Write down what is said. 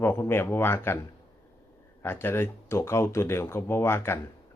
พ่อคุณแม่บ่ว่ากัน อาจจะได้ตัวเก่าตัวเดิมก็บ่ว่ากัน